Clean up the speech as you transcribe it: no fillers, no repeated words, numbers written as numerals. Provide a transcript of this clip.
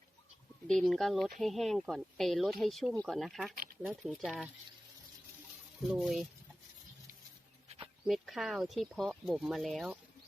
ดินก็ลดให้แห้งก่อนลดให้ชุ่มก่อนนะคะ แล้วถึงจะ โรย เม็ดข้าวที่เพาะบ่มมาแล้ว